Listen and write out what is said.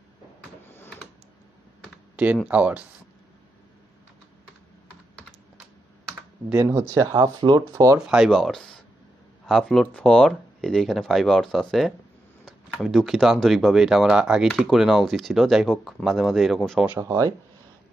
10 hours. দেন হচ্ছে half load for 5 hours, half load for, এই যে এখানে 5 আওয়ার্স আছে। আমি দুঃখিত আন্তরিকভাবে, এটা আমার আগেই ঠিক করে নেওয়া উচিত ছিল। যাই হোক, মাঝে মাঝে এরকম সমস্যা হয়।